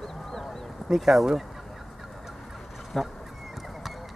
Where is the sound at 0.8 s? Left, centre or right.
Centre.